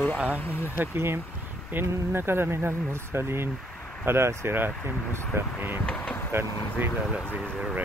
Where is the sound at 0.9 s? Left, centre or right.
Right.